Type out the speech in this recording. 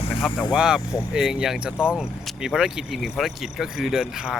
นะครับแต่ว่าผมเองยังจะต้องมีภารกิจอีกหนึ่งภารกิจก็คือเดินทาง